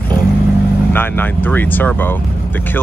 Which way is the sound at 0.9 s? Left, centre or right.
Centre.